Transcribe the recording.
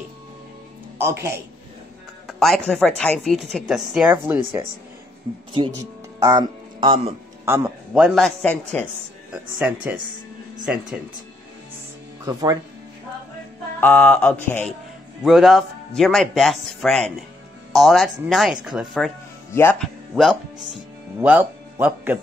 Okay. Alright, Clifford, time for you to take the stair of losers. One last sentence. Clifford? Okay. Rudolph, you're my best friend. Oh, that's nice, Clifford. Yep. Welp, goodbye.